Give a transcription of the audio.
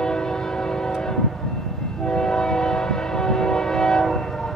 (no speech)